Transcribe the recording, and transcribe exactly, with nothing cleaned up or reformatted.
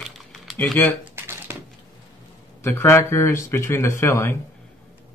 You get the crackers between the filling.